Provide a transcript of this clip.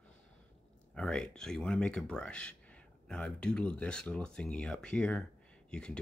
All right, so you want to make a brush. Now I've doodled this little thingy up here. You can do